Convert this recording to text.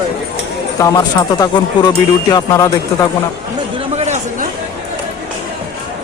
তো আমার সাথে থাকুন, পুরো ভিডিওটি আপনারা দেখতে থাকুন।